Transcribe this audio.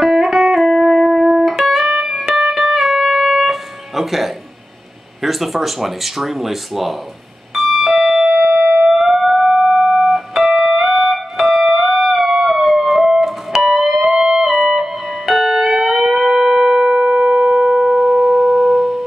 Okay, here's the first one, extremely slow.